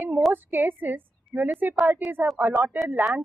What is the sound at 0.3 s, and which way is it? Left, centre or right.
A woman's voice, right.